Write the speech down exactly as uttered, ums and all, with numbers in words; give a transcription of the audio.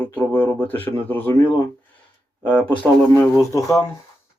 Трубою робити, ще не зрозуміло. Е, Поставили ми воздухан.